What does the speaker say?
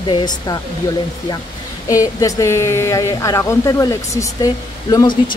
De esta violencia. Desde Aragón Teruel Existe, lo hemos dicho.